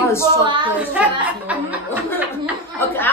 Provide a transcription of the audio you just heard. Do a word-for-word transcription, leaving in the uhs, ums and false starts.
Short questions, no. Okay.